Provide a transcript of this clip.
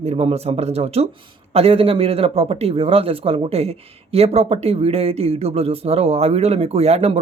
మీరు మమ్మల్ని సంప్రదించవచ్చు. అదేవిధంగా మీరు ఏదైనా ప్రాపర్టీ వివరాలు తెలుసుకోవాలనుకుంటే ఏ ప్రాపర్టీ వీడియో అయితే యూట్యూబ్లో చూస్తున్నారో ఆ వీడియోలో మీకు యాడ్ నెంబర్.